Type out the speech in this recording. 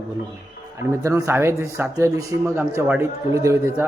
नाही. आणि मित्रांनो, सहाव्या दिवशी, सातव्या दिवशी मग आमच्या वाडीत कुलदेवतेचा.